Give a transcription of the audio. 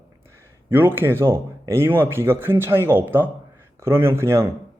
이렇게 해서 A와 B가 큰 차이가 없다? 그러면 그냥